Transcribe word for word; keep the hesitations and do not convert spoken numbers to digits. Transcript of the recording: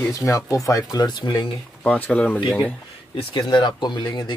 इसमें आपको five colours मिलेंगे, पांच कलर मिल ठीक है। जाएंगे। इसके अंदर आपको मिलेंगे।